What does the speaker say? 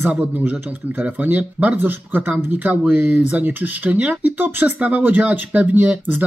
Zawodną rzeczą w tym telefonie. Bardzo szybko tam wnikały zanieczyszczenia i to przestawało działać pewnie.